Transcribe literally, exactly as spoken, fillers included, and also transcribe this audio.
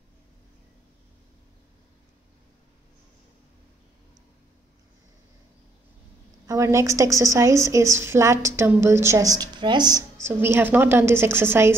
Our next exercise is flat dumbbell chest press. So we have not done this exercise.